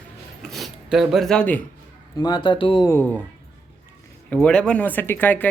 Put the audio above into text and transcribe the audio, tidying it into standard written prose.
तर बरं जाऊ दे. मग आता तू वड्या बनवायसाठी काय काय?